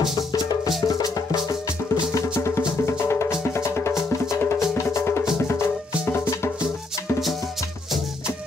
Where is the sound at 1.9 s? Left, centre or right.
Left.